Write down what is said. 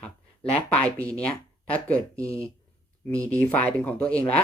ครับและปลายปีนี้ถ้าเกิดมี DeFi เป็นของตัวเองแล้ว